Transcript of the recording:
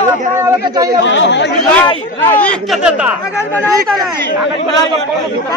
लिख के देता।